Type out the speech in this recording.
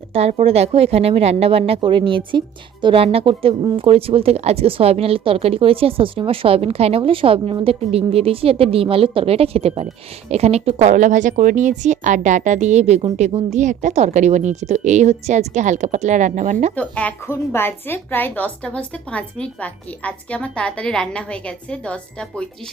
তারপরে দেখো এখানে আমি রান্না বান্না করে নিয়েছি। তো রান্না করেছি বলতে আজকে সয়াবিন আলুর তরকারি করেছি, আর শাশুড়ি মা সয়াবিন খায় না বলে সয়াবিনের মধ্যে একটু ডিম দিয়ে দিয়েছি, যাতে ডিম আলুর তরকারিটা খেতে পারে। এখানে একটু করলা ভাজা করে নিয়েছি, আর ডাটা দিয়ে বেগুন টেগুন দিয়ে একটা তরকারি বানিয়েছি। তো এই হচ্ছে আজকে হালকা পাতলা রান্না বান্না। তো এখন বাজে প্রায় 10টা বাজতে 5 মিনিট বাকি। আজকে আমার তাড়াতাড়ি রান্না হয়ে গেছে, 10টা 35।